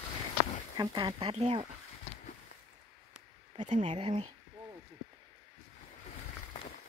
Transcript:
ทำการตัดแล้ว ไปทางไหนแล้วทางนี้